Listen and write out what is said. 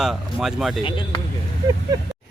মাঝ মাঠে।